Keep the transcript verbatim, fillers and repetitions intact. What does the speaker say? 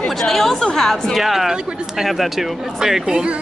Which they also have. So yeah, I feel like we're just I have that too. It's very cool.